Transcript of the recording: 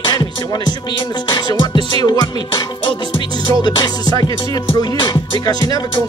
Enemies, they wanna shoot me in the streets and what they see or what me. All these speeches, all the business, I can see it through you. Because you never gonna.